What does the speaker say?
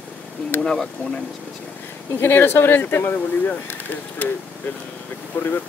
Ninguna vacuna en especial. Ingeniero, sobre el tema de Bolivia, el equipo River.